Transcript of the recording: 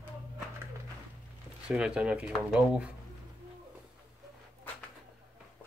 Słychać tam jakichś Mongołów.